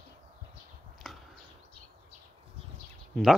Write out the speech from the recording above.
Da?